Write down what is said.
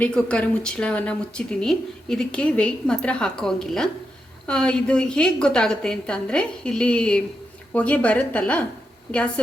Cooker ಮುಚ್ಚಳವನ್ನು ಮುಚ್ಚಿದ್ದೀನಿ. ಇದಕ್ಕೆ weight ಮಾತ್ರ ಹಾಕೋಂಗಿಲ್ಲ. ಇದು ಹೇಗೆ ಗೊತ್ತಾಗುತ್ತೆ ಅಂತ ಅಂದರೆ, ಇಲ್ಲಿ ಹೊಗೆ ಬರುತ್ತಲ್ಲ ಗ್ಯಾಸ್.